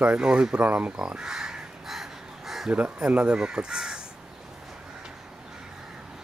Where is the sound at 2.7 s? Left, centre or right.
Right.